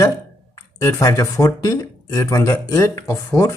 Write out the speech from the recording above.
8 5 जा 40, 8 1 जा 8 और 4।